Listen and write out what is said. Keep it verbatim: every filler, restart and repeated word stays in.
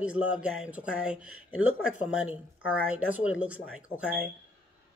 These love games, okay? It looked like for money, all right? That's what it looks like, okay?